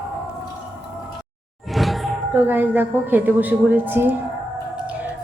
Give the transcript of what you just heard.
তো গাইজ দেখো, খেতে বসে পড়েছি।